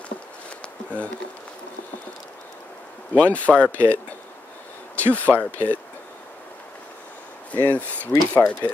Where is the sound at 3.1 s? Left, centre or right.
Left.